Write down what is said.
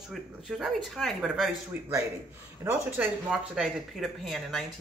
Sweet, she was very tiny, but a very sweet lady. And also today, Mark today did Peter Pan in